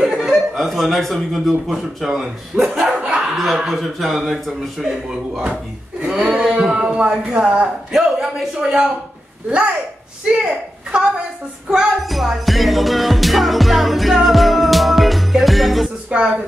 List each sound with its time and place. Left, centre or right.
0.1 s chuckle: centre
0.6 s a man's voice: centre
2.5 s speech: right
2.9 s speech: centre
3.2 s dog: centre
3.5 s a man's voice: centre
5.4 s a sound: right
7.9 s a man's voice: centre
12.0 s music: centre
16.1 s speech: right